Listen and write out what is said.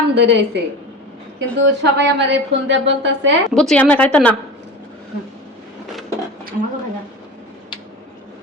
ধরে হয়েছে, কিন্তু সবাই আমার ফোন দিয়ে বলতাছে। বুঝছি, আপনি খাইতেন না। আমাকে।